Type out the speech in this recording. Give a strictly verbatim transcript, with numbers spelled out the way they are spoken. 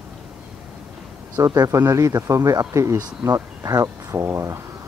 So definitely the firmware update is not help for.